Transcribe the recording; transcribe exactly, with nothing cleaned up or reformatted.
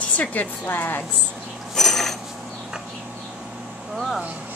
These are good flags. Cool.